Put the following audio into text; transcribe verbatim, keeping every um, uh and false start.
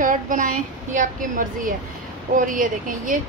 Shirt बनाएं, ये आपकी मर्ज़ी है। और ये देखें, ये।